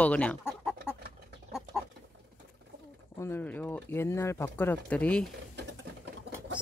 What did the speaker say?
그냥. 오늘 요 옛날 밥그릇들이.